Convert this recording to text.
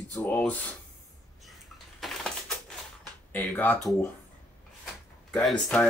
Sieht so aus. Elgato. Geiles Teil.